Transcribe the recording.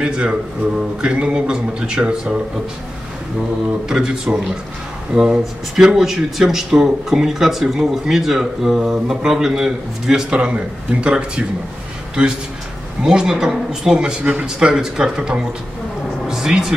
Медиа коренным образом отличаются от традиционных. В первую очередь тем, что коммуникации в новых медиа направлены в две стороны, интерактивно. То есть можно там условно себе представить как-то там вот зритель.